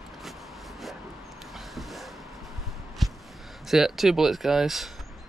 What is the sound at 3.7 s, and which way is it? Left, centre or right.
Speech, centre.